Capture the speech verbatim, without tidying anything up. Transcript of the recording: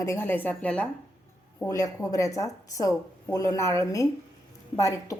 मध्ये घालायचं आपल्याला ओल्या खोबऱ्याचा चव. ओलं नारळ मी बारीक तुकडे.